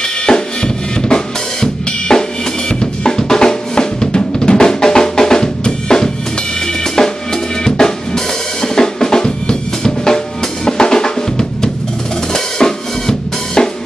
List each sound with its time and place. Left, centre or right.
0.3 s drum kit: left
2.8 s drum: left
7.0 s drum kit: left